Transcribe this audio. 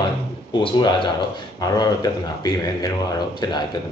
ပိုဆိုးတာကျတော့ငါတို့ကတော့ပြဿနာပေးမယ်မင်းတို့ကတော့ဖြစ်လာတဲ့ပြဿ